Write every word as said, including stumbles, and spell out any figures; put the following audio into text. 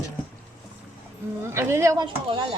อืมอันนี้เรียกว่าช็อกโกแลตเหรอ